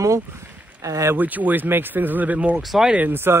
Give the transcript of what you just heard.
Which always makes things a little bit more exciting. So.